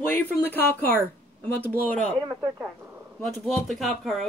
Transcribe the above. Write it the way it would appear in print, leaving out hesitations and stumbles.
Away from the cop car. I'm about to blow it up. I hit him a third time. I'm about to blow up the cop car.